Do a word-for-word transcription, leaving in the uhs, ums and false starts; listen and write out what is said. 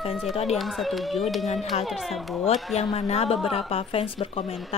Fans itu ada yang setuju dengan hal tersebut, yang mana beberapa fans berkomentar.